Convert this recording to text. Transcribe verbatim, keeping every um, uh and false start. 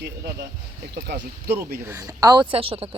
Треба, як то кажуть, доробити роботу. А оце що таке?